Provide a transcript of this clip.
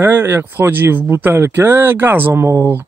Jak wchodzi w butelkę, gazą.